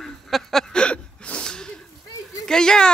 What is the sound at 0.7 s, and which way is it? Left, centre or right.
Gasp, left.